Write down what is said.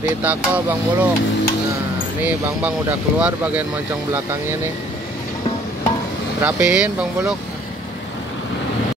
Di Tako Bang Buluk. Nah, ini Bang Bang udah keluar bagian moncong belakangnya nih. Rapihin Bang Buluk.